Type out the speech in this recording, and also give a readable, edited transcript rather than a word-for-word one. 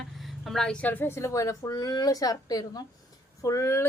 നമ്മൾ ഐഷാൽ ഫേസിൽ പോയത് ഫുള്ള് ഷർട്ടായിരുന്നു, ഫുള്ള്.